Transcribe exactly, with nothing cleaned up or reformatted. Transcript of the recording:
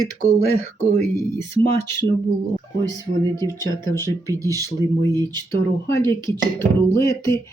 Швидко, легко і смачно було. Ось вони, дівчата, вже підійшли мої, чи то рогаліки, чи то рулети.